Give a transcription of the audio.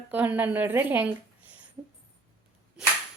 ಕೊಂಡ ನೋಡ್ರಿ ಅಲ್ಲಿ ಹೆಂಗೆ.